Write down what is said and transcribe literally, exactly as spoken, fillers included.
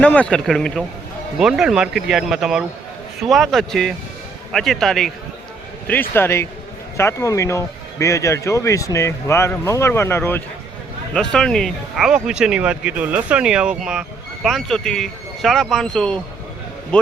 નમસ્કાર ખેડૂત મિત્રો, ગોંડલ માર્કેટ યાર્ડમાં તમારું સ્વાગત છે. આજે તારીખ ત્રીસ તારીખ સાતમો મહિનો બે હજાર ચોવીસને વાર મંગળવારના રોજ લસણની આવક વિશેની વાત કરીએ તો લસણની આવકમાં પાંચસોથી સાડા પાંચસો.